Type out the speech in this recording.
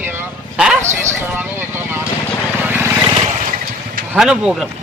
હા, હાનો પ્રોગ્રામ?